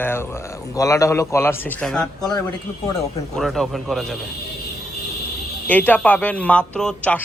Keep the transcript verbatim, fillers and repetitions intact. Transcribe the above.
গলাটা হলো কলার সিস্টেমে, শার্ট কলার, এটা কিন্তু পুরোটা ওপেন। পুরোটা ওপেন করা যাবে। এটা পাবেন মাত্র চারশো।